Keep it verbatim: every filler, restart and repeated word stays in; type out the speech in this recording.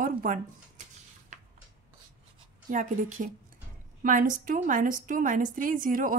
और वन। यहाँ पे देखिए minus two minus two minus three zero.